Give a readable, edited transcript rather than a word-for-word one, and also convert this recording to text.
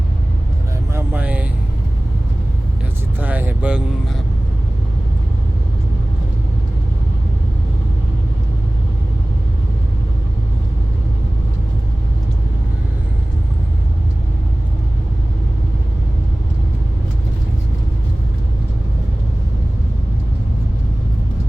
ได้มาใหม่ เดี๋ยวสิถ่ายให้เบิ่งนะครับ